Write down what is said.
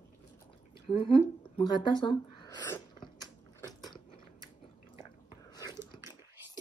Magatas, oh.